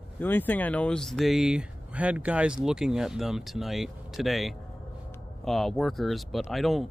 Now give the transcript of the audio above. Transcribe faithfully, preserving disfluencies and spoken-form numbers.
The only thing I know is they had guys looking at them tonight, today, uh, workers, but I don't.